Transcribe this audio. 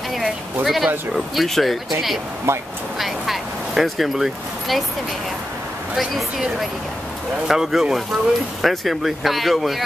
Anyway, was a pleasure. Appreciate it. Thank you. Mike. Mike, hi. Thanks, Kimberly. Nice to meet you. What you see is what you get. Have a good one. Thanks, Kimberly. Have a good one.